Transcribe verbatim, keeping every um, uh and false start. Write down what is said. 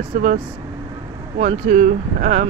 Rest of us want to um,